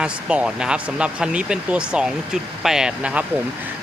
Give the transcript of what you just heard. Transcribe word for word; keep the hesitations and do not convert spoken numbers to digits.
Sport นะครับสำหรับคันนี้เป็นตัว สองจุดแปด นะครับผม